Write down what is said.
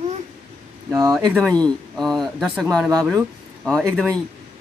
एकदमै दर्शक महानुभावहरू, एकदमै।